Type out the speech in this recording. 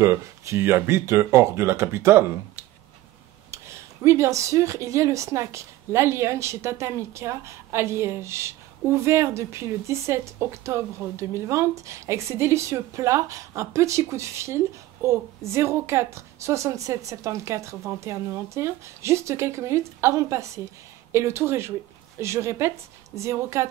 Qui habitent hors de la capitale. Oui, bien sûr, il y a le snack La Lionne chez Tatamika à Liège. Ouvert depuis le 17 octobre 2020, avec ses délicieux plats, un petit coup de fil au 04 67 74 21 91, juste quelques minutes avant de passer. Et le tour est joué. Je répète, 04.